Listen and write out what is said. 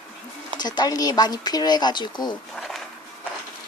제가 딸기 많이 필요해가지고.